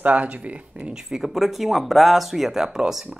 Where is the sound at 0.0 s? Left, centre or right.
Right.